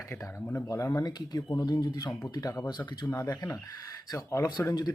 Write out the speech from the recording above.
দেখে তারা, মানে বলার মানে কি, কেউ কোনো দিন যদি সম্পত্তি টাকা পয়সা কিছু না দেখে না, সে all of sudden যদি।